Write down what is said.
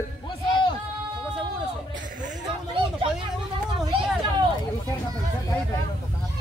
Solo asegúrese. Puede ir de uno en uno, puede ir de uno en uno si quiere. Ahí cerca, pero cerca ahí.